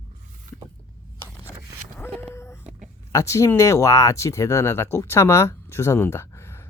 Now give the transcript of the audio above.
아치 힘내. 와, 아치 대단하다. 꾹 참아. 주사 놓는다.